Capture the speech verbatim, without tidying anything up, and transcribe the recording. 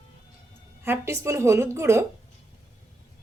Half teaspoon হলুদ গুঁড়ো।